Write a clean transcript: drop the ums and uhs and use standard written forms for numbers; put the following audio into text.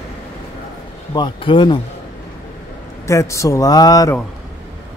Bacana. Teto solar, ó.